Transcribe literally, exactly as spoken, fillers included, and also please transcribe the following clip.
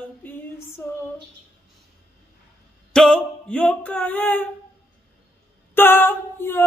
Biso toyoka ye, toyoka.